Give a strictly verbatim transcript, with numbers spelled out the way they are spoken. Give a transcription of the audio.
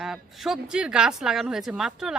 সবজির গাছ লাগানো হয়েছে মাত্র।